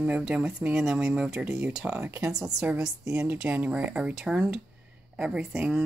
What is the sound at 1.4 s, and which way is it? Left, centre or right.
Speech, right.